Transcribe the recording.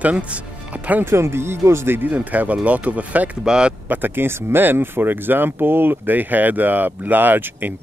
Apparently on the eagles they didn't have a lot of effect, but against men, for example, they had a large